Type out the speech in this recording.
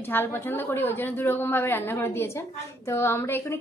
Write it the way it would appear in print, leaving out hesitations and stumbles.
ঝাল পছন্দ করি, ওই জন্য দুরকমভাবে রান্না করে দিয়েছে। তো আমরা এখনই।